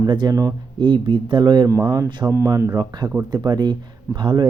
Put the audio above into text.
আমরা যেন এই বিদ্যালয়ের মান সম্মান রক্ষা করতে পারি, ভালো।